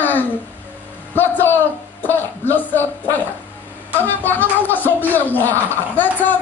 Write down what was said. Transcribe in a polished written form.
Bethel Choir, Blessed Choir. Amɛba, amɛbawa sɔ biɛ waa. Bethel.